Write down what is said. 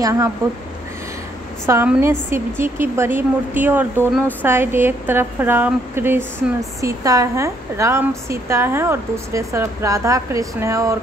यहाँ सामने शिव जी की बड़ी मूर्ति और दोनों साइड एक तरफ राम कृष्ण सीता है, राम सीता है और दूसरे तरफ राधा कृष्ण है। और।